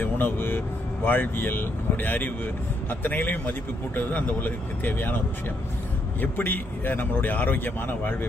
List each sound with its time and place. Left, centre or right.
0.0 s speech: left
6.2 s speech: left